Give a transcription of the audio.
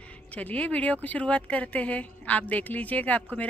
चलिए वीडियो को शुरुआत करते हैं। आप देख लीजिएगा आपको मेरा।